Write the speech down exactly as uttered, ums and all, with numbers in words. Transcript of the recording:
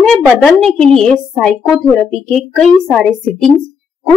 उन्हें बदलने के लिए साइकोथेरेपी के कई सारे सिटिंग्स।